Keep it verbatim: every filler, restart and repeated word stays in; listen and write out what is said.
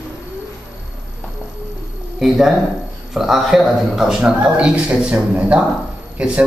إذا في الأخير غادي نلقاو شنو؟ نلقاو x كتساوي ماذا؟ كتساوي.